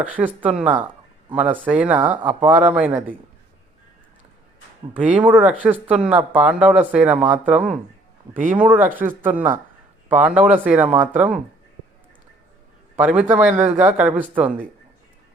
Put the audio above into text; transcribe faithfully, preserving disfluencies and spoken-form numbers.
రక్షిస్తున్న మన సేన అపారమైనది. భీముడు రక్షిస్తున్న పాండవుల సేన మాత్రం భీముడు రక్షిస్తున్న పాండవుల సేన మాత్రం పరిమితమైనదిగా కనిపిస్తోంది.